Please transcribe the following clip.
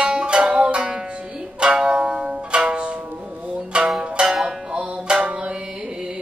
違う違う、将棋頭へ。